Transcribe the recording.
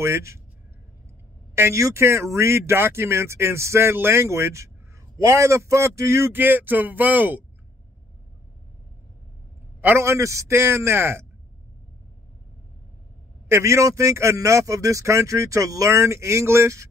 And you can't read documents in said language, why the fuck do you get to vote? I don't understand that. If you don't think enough of this country to learn English,